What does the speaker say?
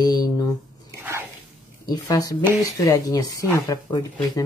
E faço bem misturadinho assim, ó, pra pôr depois na